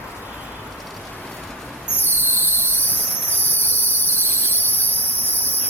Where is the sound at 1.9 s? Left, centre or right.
Left.